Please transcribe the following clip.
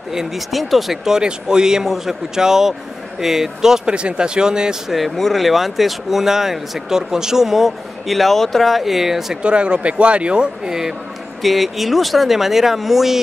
En distintos sectores, hoy hemos escuchado dos presentaciones muy relevantes, una en el sector consumo y la otra en el sector agropecuario, que ilustran de manera muy